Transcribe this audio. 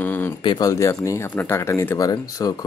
PayPal দিয়ে আপনি আপনার টাকাটা নিতে পারেন। সো।